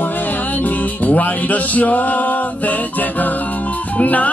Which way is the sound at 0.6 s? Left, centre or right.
Left.